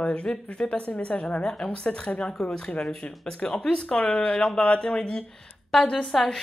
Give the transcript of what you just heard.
Je vais passer le message à ma mère et on sait très bien que l'autre il va le suivre. Parce qu'en plus, quand Lord Baratheon il dit pas de sage.